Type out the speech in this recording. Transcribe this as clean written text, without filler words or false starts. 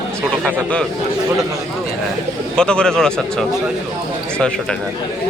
ছোট খাঁচা তো। হ্যাঁ। কত করে জোড়া চাচ্ছ? 600 টাকা।